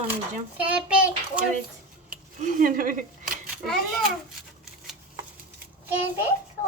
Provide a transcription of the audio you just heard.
Anneciğim. Köpek. Evet. Anne. Köpek.